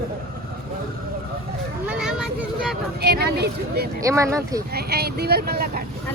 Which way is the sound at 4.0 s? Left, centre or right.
Centre.